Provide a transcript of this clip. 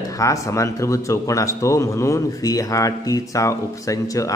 हा समांतरभुज चौकोन असतो, म्हणून व्ही हा टीचा उपसंच.